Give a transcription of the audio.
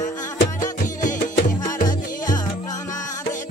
हरदी रे हरदिया।